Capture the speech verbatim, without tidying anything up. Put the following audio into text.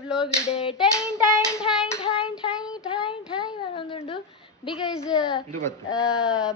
Vlog ಇದೆ ಟೈನ್ ಟೈನ್ ಟೈನ್ ಟೈನ್ ಟೈನ್ ಟೈನ್ ಟೈನ್ ಅನ್ನೊಂದುಂಡು because.